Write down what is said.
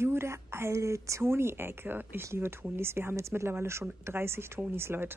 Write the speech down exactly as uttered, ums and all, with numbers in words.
Gute alte Tonie-Ecke. Ich liebe Tonies. Wir haben jetzt mittlerweile schon dreißig Tonies, Leute.